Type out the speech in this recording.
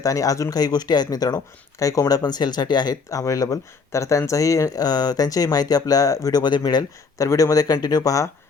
आणि अजून काही गोष्टी आहेत मित्रांनो, काही कोंबड्या पण सेलसाठी आहेत अवेलेबल, तर त्यांचीही माहिती आपल्या व्हिडिओमध्ये मिळेल. तर व्हिडिओमध्ये कंटिन्यू पहा.